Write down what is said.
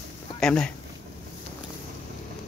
Em đây.